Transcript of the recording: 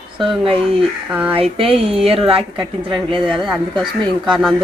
So ఇంకా అయితే ఈ ఇయర్ రాఖీ కట్టించడానికి లేదు కదా, అందుకోసమే ఇంకా నందు.